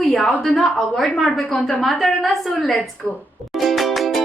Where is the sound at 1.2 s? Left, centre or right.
Centre.